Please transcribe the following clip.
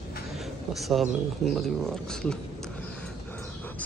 وأصحاب محمد وبارك وسلم۔